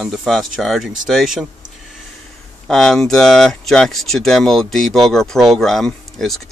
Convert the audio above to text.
And the fast charging station, and Jack's CHAdeMO debugger program is